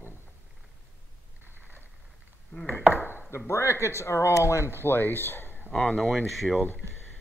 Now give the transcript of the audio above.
All right. The brackets are all in place on the windshield.